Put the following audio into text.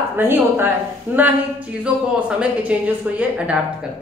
नहीं होता है, ना ही चीजों को और समय के चेंजेस को ये अडेप्ट करता है।